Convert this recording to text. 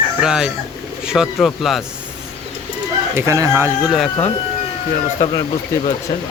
প্রায় 17 প্লাস। এখানে হাঁসগুলো এখন কী অবস্থা আপনারা বুঝতেই পারছেন।